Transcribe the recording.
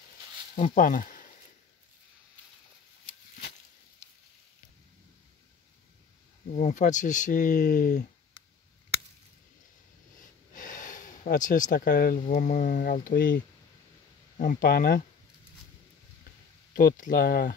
În pană. Vom face și acesta care îl vom altoi în pană, tot la